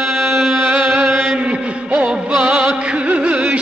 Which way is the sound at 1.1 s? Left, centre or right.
Centre.